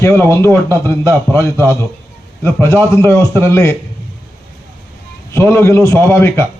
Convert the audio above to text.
ಕೇವಲ ಒಂದು ಓಟ್ನದ್ರಿಂದ ಪರಾಜಿತರಾದರು. ಇದು ಪ್ರಜಾತಂತ್ರ ವ್ಯವಸ್ಥೆಯಲ್ಲಿ ಸೋಲು ಗೆಲುವು ಸ್ವಾಭಾವಿಕ.